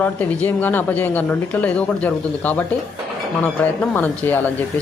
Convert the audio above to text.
పోరాడితే విజయం కానీ అపజయం కానీ రెండిట్లలో ఏదో ఒకటి జరుగుతుంది. కాబట్టి మన ప్రయత్నం మనం చేయాలని చెప్పేసి.